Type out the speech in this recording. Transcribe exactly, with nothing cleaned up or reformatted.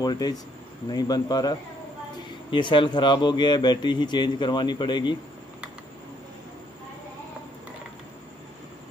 Voltage नहीं बन पा रहा। ये सेल ख़राब हो गया है, बैटरी ही चेंज करवानी पड़ेगी।